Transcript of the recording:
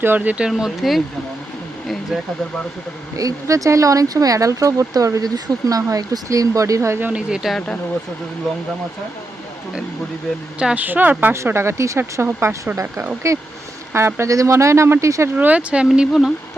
জর্জেটের মধ্যে। এই যে। 1200 টাকা। এইগুলো চাইলে অনেক সময় অ্যাডাল্টরাও পরতে পারবে, যদি শুকনা হয়, একটু স্লিম বডির হয়, যেমন এই যে এটা। 15 বছর যদি লং জামা চায়, 40 বডি, 42। 400 আর 500 টাকা, টি শার্ট সহ 500 টাকা। ওকে, আর আপনার যদি মনে হয় না আমার টি শার্ট রয়েছে আমি নিব না,